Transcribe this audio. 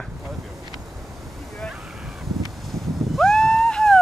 Oh, that'd be all right.